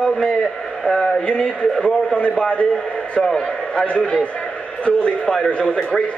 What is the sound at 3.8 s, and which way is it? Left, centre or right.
Speech, left.